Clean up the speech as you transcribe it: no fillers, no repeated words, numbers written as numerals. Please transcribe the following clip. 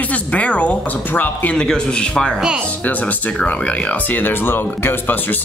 Use this barrel as a prop in the Ghostbusters firehouse. It does have a sticker on it we gotta get off. See, there's a little Ghostbusters.